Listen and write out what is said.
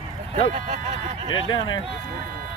Go. Get it down there.